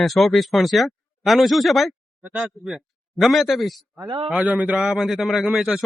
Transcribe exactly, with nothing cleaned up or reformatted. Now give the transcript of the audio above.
સો piece પણ છે. આનું શું છે ભાઈ? પચાસ રૂપિયા. ગમે તે પીસ. હા, જો મિત્રો, આ માંથી તમારે ગમે તે.